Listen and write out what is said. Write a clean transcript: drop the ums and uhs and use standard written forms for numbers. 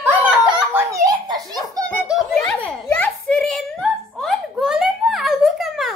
Ама како ни еднаш исто не добивме? Јас средно, он големо, а Лука мало.